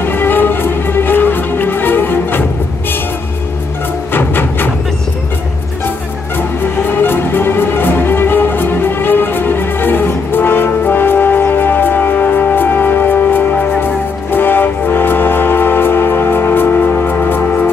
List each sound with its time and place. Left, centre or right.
0.0 s music: left
4.1 s music: left
7.0 s music: left